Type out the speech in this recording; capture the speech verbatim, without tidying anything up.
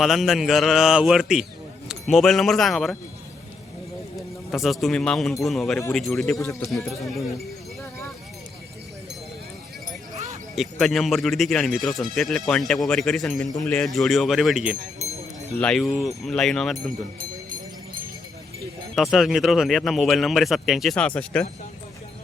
मला धनगर वरती. Mobile number सांगा बरं. तसंच तुम्ही मागून पुढून वगैरे पुरी जोडी देखू शकतास मित्र तुम्ही. एकच नंबर जोडी देखील आणि मित्र त्यातले कॉन्टॅक्ट वगैरे करीसन बिन तुमले जोडी वगैरे भेटी जाईल लाईव्ह लाईव्ह माध्यमातून. तसंच मित्र यात मोबाईल नंबर आहे सत्याऐंशी सहासष्ट.